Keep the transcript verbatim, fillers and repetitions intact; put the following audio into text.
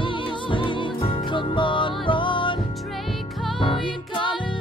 Weasley. Come on, Ron. Draco, you gotta.